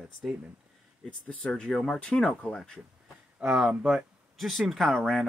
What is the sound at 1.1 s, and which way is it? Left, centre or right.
Speech, centre.